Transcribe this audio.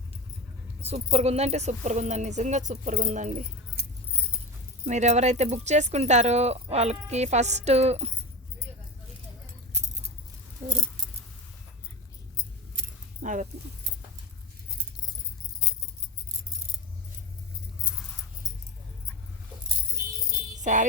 సూపర్గా ఉందంటే సూపర్గా ఉందండి, నిజంగా సూపర్గా ఉందండి. మీరు ఎవరైతే బుక్ చేసుకుంటారో వాళ్ళకి ఫస్ట్ శారీ.